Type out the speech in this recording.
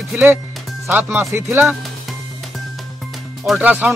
ଥିଲେ, 7 ମାସ ହେଇଥିଲା, ଅଲ୍ଟ୍ରାସାଉଣ୍ଡ।